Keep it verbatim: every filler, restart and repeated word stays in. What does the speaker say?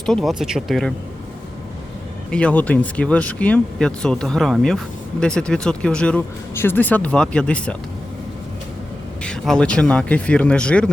сто двадцять чотири. Яготинські вершки п'ятсот грамів, десять відсотків жиру, шістдесят два п'ятдесят. Галичина кефір нежирний.